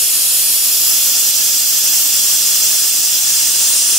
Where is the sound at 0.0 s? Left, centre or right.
Centre.